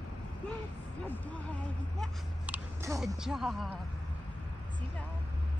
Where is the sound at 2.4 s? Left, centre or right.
Centre.